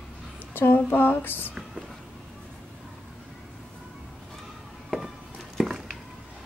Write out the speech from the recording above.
Toolbox.